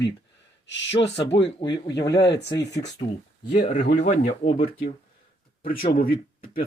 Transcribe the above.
Що собою уявляє цей фікстул? Є регулювання обертів, причому від